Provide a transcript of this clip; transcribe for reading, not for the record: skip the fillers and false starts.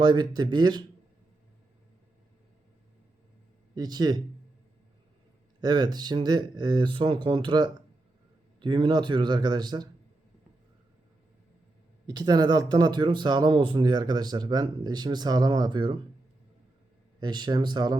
Olay bitti. 1 2. Evet, şimdi son kontra düğümünü atıyoruz arkadaşlar. İki tane de alttan atıyorum sağlam olsun diye arkadaşlar. Ben işimi sağlam yapıyorum. Eşeğimi sağlam.